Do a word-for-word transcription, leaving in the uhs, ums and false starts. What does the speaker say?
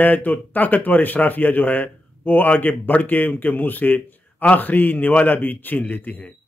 तो ताकतवर अशराफिया जो है वो आगे बढ़ के उनके मुंह से आखिरी निवाला भी छीन लेते हैं।